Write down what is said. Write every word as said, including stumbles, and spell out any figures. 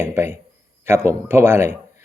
งไปครับผมเพราะว่าอะไร